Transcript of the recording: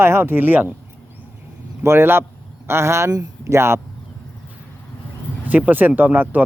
ายเฮาที่เลี้ยงบ่ได้รับอาหารหยาบ 10% ต่อน้ำหนักตัว